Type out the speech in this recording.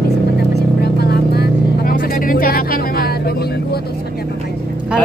Seperti apa sih, berapa lama? Apakah sudah direncanakan memang 2 minggu atau seperti apa Pak?